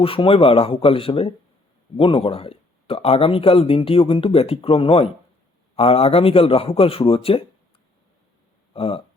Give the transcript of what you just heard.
সময় বা রাহুকাল হিসেবে গণ্য করা হয়। তো আগামীকাল দিনটিও কিন্তু ব্যতিক্রম নয়। আর আগামীকাল রাহুকাল শুরু হচ্ছে।